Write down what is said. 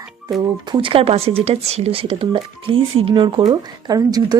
তো ফুচকার পাশে যেটা ছিল সেটা তোমরা প্লিজ ইগনোর করো, কারণ জুতো।